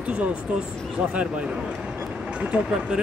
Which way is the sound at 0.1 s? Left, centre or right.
Right.